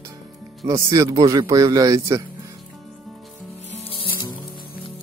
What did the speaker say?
На світ Божий появляється.